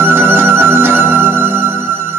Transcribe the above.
(no speech)